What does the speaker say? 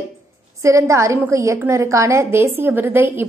சிறந்த அறிமுக இயக்குநருக்கான தேசிய விருதை.